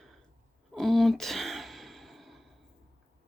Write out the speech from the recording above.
От.